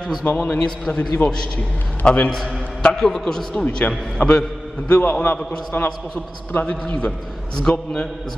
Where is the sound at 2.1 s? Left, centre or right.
Left.